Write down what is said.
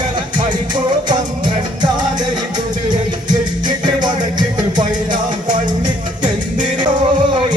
ഹരിപ്പോ 12 കുതിര തെക്കിട്ട് വടക്കിട്ട് പൈനാം പള്ളി എന്തിനോ.